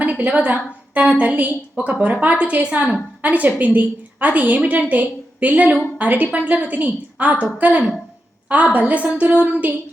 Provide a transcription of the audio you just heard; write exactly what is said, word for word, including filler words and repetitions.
పిలవగా తన తల్లి ఒక పొరపాటు చేశాను అని చెప్పింది. అది ఏమిటంటే, పిల్లలు అరటి పండ్లను తిని ఆ తొక్కలను ఆ బల్ల సంతులో నుండి.